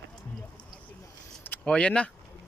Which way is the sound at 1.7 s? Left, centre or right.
Centre.